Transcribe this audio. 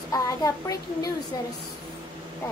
I got breaking news that